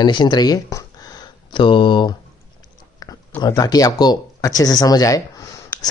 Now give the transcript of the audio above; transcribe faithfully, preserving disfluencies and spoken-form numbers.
निश्चिंत रहिए, तो ताकि आपको अच्छे से समझ आए।